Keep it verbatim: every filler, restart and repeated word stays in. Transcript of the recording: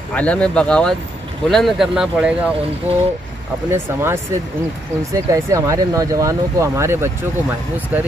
अलम बगावत बुलंद करना पड़ेगा। उनको अपने समाज से उन, उनसे कैसे हमारे नौजवानों को, हमारे बच्चों को महफूज करें।